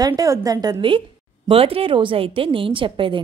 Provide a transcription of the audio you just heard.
అంటే వద్దంటుంది. బర్త్డే రోజు అయితే నేను చెప్పేది.